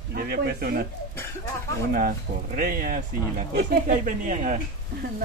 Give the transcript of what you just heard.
Le había puesto unas correas y la cosa que ahí venían a...